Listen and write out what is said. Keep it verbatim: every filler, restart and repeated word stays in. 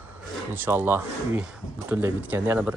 Inshaalloh uy butunlay bitganda yana bir.